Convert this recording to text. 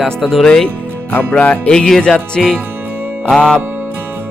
রাস্তা ধরেই আমরা এগিয়ে যাচ্ছি।